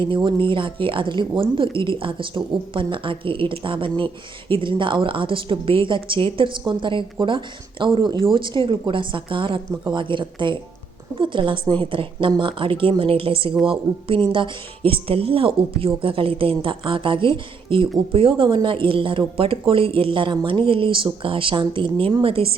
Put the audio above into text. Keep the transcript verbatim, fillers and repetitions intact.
ನೀವು ನೀರು ಹಾಕಿ ಅದರಲ್ಲಿ ಒಂದು ಇಡಿ ಆಗಷ್ಟು ಉಪ್ಪನ್ನು ಹಾಕಿ ಇಡ್ತಾ ಬನ್ನಿ. ಇದರಿಂದ ಅವರು ಆದಷ್ಟು ಬೇಗ ಚೇತರಿಸ್ಕೊತಾರೆ ಕೂಡ, ಅವರು ಯೋಚನೆಗಳು ಕೂಡ ಸಕಾರಾತ್ಮಕವಾಗಿರುತ್ತೆ. ನೋಡಿದ್ರಲ್ಲ ಸ್ನೇಹಿತರೆ, ನಮ್ಮ ಅಡುಗೆ ಮನೆಯಲ್ಲೇ ಸಿಗುವ ಉಪ್ಪಿನಿಂದ ಎಷ್ಟೆಲ್ಲ ಉಪಯೋಗಗಳಿದೆ ಅಂತ. ಹಾಗಾಗಿ ಈ ಉಪಯೋಗವನ್ನು ಎಲ್ಲರೂ ಪಡ್ಕೊಳ್ಳಿ. ಎಲ್ಲರ ಮನೆಯಲ್ಲಿ ಸುಖ, ಶಾಂತಿ, ನೆಮ್ಮದಿ.